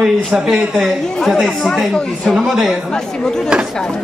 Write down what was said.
Voi sapete che adesso i tempi sono moderni.